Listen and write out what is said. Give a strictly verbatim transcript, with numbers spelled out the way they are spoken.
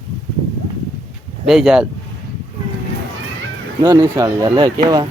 બે ચાલ. નો નિશાળિયા લે કેવા.